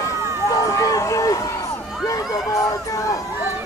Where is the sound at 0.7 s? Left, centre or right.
Left.